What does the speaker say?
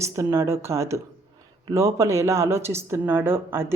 కాదు, లోపల ఎలా ఆలోచిస్తున్నాడో అదే.